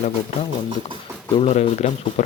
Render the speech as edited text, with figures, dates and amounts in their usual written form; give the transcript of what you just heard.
ಗೊಬ್ಬರ, ಒಂದು 750 gram super.